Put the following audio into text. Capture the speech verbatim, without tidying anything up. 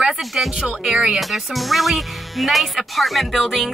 Residential area. There's some really nice apartment buildings.